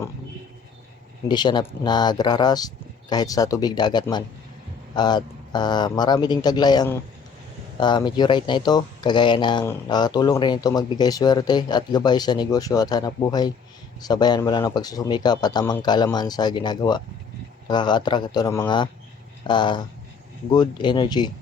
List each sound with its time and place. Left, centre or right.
1.3 s speech: centre